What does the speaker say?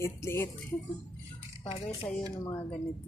Liit-liit. Bagay sa'yo ng mga ganito.